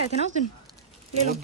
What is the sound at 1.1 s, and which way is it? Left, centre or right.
Speech, centre.